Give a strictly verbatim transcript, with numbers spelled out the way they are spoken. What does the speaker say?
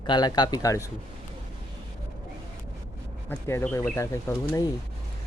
કાલે કાપી કાઢીશું. અત્યારે તો કંઈ વધારે કંઈ કરવું નહીં.